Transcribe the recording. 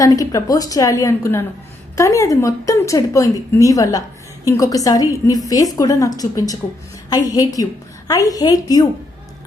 తనకి ప్రపోజ్ చేయాలి అనుకున్నాను, కానీ అది మొత్తం చెడిపోయింది నీ వల్ల. ఇంకొకసారి నీ ఫేస్ కూడా నాకు చూపించకు. I hate you, I hate you.